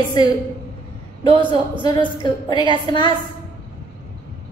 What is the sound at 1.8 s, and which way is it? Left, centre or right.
A woman's voice, centre.